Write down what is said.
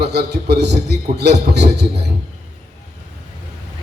प्रकारची परिस्थिती कुठल्याच पक्षाची नाही.